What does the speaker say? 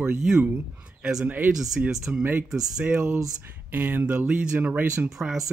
For you as an agency is to make the sales and the lead generation process.